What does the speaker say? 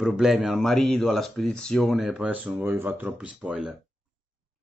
Problemi al marito, alla spedizione, poi adesso non voglio fare troppi spoiler.